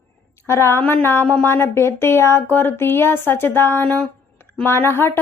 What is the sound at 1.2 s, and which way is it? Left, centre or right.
Speech, centre.